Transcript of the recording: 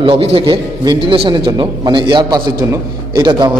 Lobby থেকে ভেন্টিলেশনের জন্য, মানে এয়ার পাসের জন্য এটা দেওয়া।